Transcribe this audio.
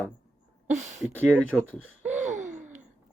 2'ye 3.30.